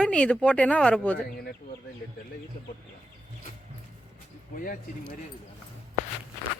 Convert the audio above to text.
நீ இது போட்டேன்னா வரப்போகுது. எங்கள் நெட்டு வருதா இல்லை தெரியல, வீட்டில் போட்டுக்கலாம். கொய்யா செடி மாதிரியே இருக்குது. ஆனால்.